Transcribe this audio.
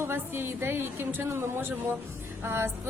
У вас є ідеї, яким чином ми можемо створити.